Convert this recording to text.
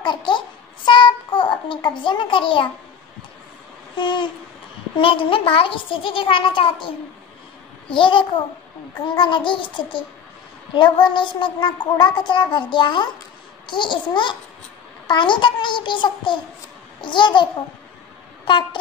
करके सबको अपने कब्जे में कर लिया। मैं तुम्हें बाहर की स्थिति दिखाना चाहती हूँ। ये देखो गंगा नदी की स्थिति। लोगों ने इसमें इतना कूड़ा कचरा भर दिया है कि इसमें पानी तक नहीं पी सकते। ये देखो फैक्ट्री।